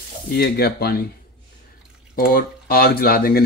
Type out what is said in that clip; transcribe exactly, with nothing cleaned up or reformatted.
ये गया पानी और आग जला देंगे।